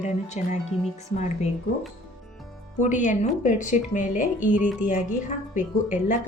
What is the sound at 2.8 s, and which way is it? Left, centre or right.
A woman's voice, left.